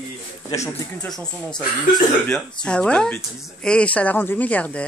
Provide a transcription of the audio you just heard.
Il a chanté qu'une seule chanson dans sa vie, il me semble bien, si je dis pas de bêtises. Et ça l'a rendu milliardaire.